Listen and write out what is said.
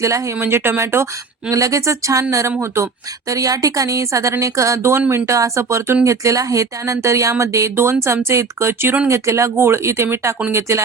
आहे, म्हणजे टोमॅटो लगेचच छान नरम होतो. तर या ठिकाणी साधारण एक 2 मिनटं असं परतून घेतलेलं आहे. त्यानंतर यामध्ये 2 चमचे इतकं चिरून घेतलेला गूळ इथे मी टाकून घेतलेला.